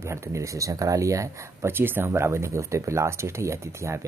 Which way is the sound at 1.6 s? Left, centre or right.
Right.